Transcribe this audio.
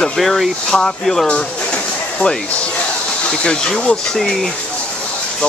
A very popular place because you will see the